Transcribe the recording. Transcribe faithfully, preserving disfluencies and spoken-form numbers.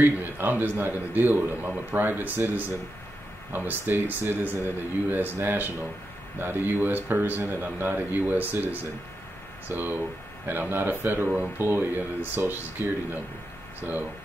Treatment. I'm just not gonna deal with them. I'm a private citizen. I'm a state citizen and a U S national, not a U S person, and I'm not a U S citizen. So, and I'm not a federal employee under the Social Security number. So.